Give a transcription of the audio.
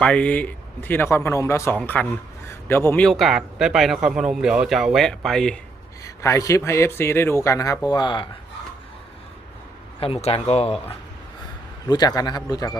ไป ที่นครพนมแล้ว2คัน เดี๋ยวผมมีโอกาสได้ไปนครพนม เดี๋ยวจะแวะไป ถ่ายคลิปให้ FC ได้ดูกันนะครับ เพราะว่า ท่านผู้การก็ รู้จักกันนะครับ รู้จักกับ